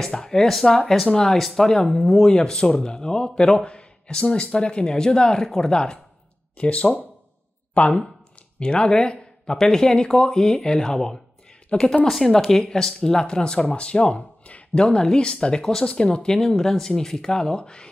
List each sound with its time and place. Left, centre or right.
0.1 s speech: centre
0.4 s speech: centre
6.6 s speech: left
8.5 s speech: left
12.1 s speech: centre; by 17.8 s left